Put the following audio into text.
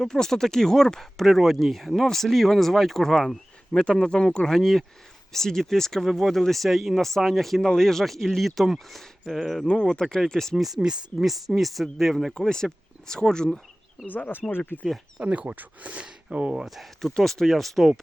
То просто такий горб природній, ну а в селі його називають курган. Ми там на тому кургані всі дітиська виводилися і на санях, і на лижах, і літом. Ну, отаке якесь місце дивне. Колись я сходжу, зараз може піти, та не хочу. От. Тут то стояв стовп.